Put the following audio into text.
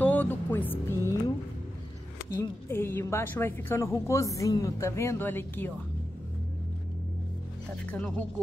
Todo com espinho. E embaixo vai ficando rugosinho, tá vendo? Olha aqui, ó. Tá ficando rugoso.